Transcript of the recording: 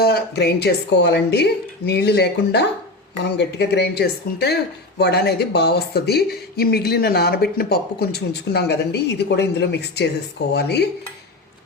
Grind చేసుకోవాలండి. నీళ్లు లేకుండా మనం గట్టిగా గ్రైండ్ చేసుకుంటే వడ అనేది బాగా వస్తుంది. ఈ మిగిలిన నానబెట్టిన పప్పు కొంచెం ఉంచుకున్నాం కదండి, ఇది కూడా ఇందులో మిక్స్ చేసేసుకోవాలి.